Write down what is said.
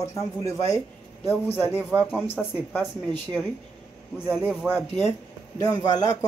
Vous le voyez. Donc vous allez voir comme ça se passe, mes chéris. Vous allez voir bien. Donc voilà.